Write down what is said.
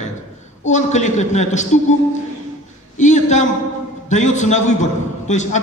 Он кликает на эту штуку, и там дается на выбор. То есть.